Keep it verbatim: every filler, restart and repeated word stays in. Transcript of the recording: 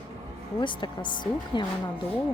Ось така сукня, вона довга.